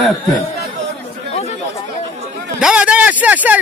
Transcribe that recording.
Давай, давай, ishla, ishla.